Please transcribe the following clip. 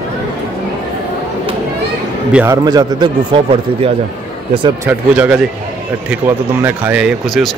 बिहार में जाते थे, गुफा पड़ती थी। आज जैसे अब छठ पूजा का जी ठेकुआ तो तुमने खाया है, ये खुशी। उसके।